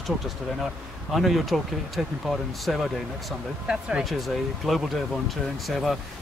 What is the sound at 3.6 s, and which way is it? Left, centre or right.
Speech, centre.